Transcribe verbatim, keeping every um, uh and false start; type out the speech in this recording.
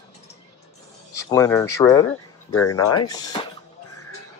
Splinter and Shredder, very nice.